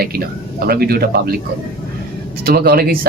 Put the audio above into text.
কিনা, আমরা ভিডিওটা পাবলিক করবো। তোমাকে অনেকেই।